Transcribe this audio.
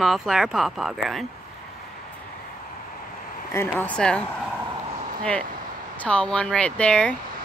Small flower pawpaw growing. And also that tall one right there.